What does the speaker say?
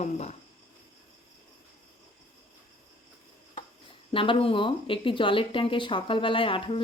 লম্বা। নাম্বার একটি জলের ট্যাঙ্কে সকালবেলায় 18